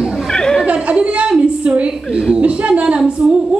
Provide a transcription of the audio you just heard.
Ade no yɛ mesere. Mehwɛ Nana me so wo.